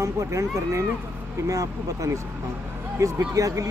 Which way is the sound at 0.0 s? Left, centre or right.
Right.